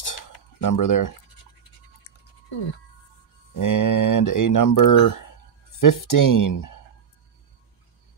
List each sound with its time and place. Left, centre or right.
0.0 s cutlery: left
3.5 s speech: left